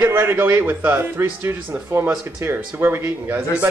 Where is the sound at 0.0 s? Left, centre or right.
Right.